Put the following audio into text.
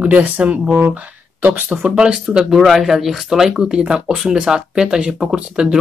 Kde jsem volil top 100 fotbalistů, tak budu rád, že těch 100 lajků, teď je tam 85, takže pokud chcete.